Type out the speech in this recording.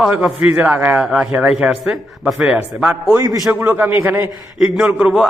হয়তো ফ্রিজের আগায় রাখে আসছে বা ফিরে আসছে। বাট ওই বিষয়গুলোকে আমি এখানে ইগনোর করব।